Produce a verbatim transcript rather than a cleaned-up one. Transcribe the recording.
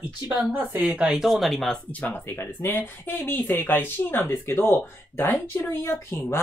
いちばんが正解となります。いちばんが正解ですね。A、B 正解、C なんですけど、第一類医薬品は